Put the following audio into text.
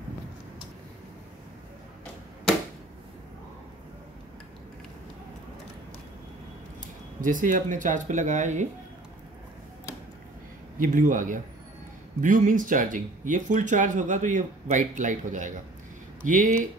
जैसे ही आपने चार्ज पे लगाया ये ब्लू आ गया। Blue means charging. ये फुल चार्ज होगा तो ये वाइट लाइट हो जाएगा। ये।